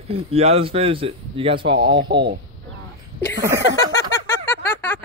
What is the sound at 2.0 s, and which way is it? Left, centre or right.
Speech, right.